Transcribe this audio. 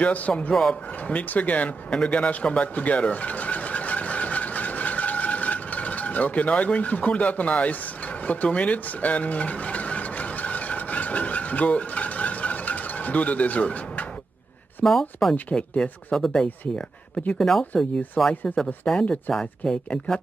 Just some drop, mix again, and the ganache come back together. Okay, now I'm going to cool that on ice for 2 minutes and go do the dessert. Small sponge cake discs are the base here, but you can also use slices of a standard size cake and cut